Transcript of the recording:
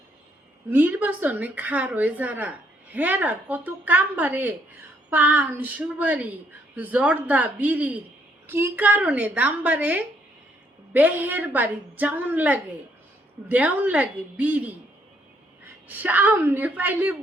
নির্বাচনে খারয় যারা, হেরার কত কাম বাড়ে। পান সুপারি জর্দা বিড়ির কি কারণে দাম বাড়ে? বেহের বাড়ি যাউন লাগে, দেউন লাগে বিড়ি, সামনে পাইলে।